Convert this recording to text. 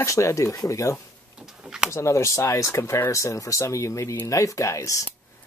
Actually, I do. Here we go. Here's another size comparison for some of you, maybe you knife guys.